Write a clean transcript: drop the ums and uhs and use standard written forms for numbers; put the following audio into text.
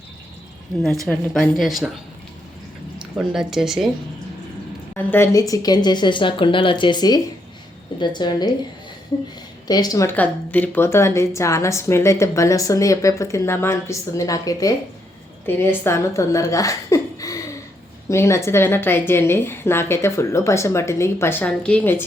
చూడండి, బంద్ చేసిన కుండ వచ్చేసి అందరినీ చికెన్ చేసేసిన కుండలు వచ్చేసి ఇది చూడండి. టేస్ట్ మటుకు అదిరిపోతుందండి. చాలా స్మెల్ అయితే భలే వస్తుంది. ఎప్పుడెప్పుడు తిందామా అనిపిస్తుంది నాకైతే. తినేస్తాను తొందరగా. మీకు నచ్చితే కన్నా ట్రై చేయండి. నాకైతే ఫుల్ పశం పట్టింది. ఈ పశానికి ఇంకా.